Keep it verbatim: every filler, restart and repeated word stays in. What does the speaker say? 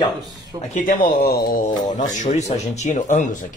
Aqui temos o nosso chouriço argentino Angus aqui.